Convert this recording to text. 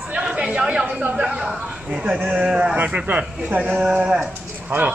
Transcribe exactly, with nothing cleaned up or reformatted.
使用前摇一摇不是要这样摇吗？哎，对对对对对对对对对对对对。还有。